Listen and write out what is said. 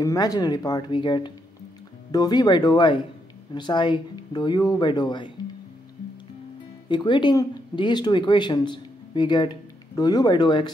Imaginary part, we get dou v by dou y minus I dou u by dou y. Equating these two equations, we get dou u by dou x.